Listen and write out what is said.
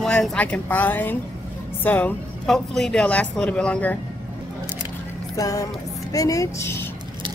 Ones I can find. So hopefully they'll last a little bit longer. Some spinach.